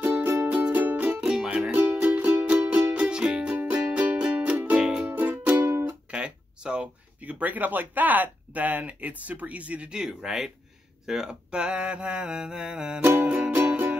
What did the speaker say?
E minor, G, A. Okay, so if you could break it up like that, then it's super easy to do, right? So,